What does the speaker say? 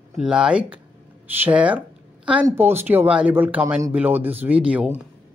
Like, share and post your valuable comment below this video.